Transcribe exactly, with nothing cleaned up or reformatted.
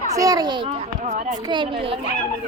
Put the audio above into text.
Share ചെയ്യുക, subscribe ചെയ്യുക.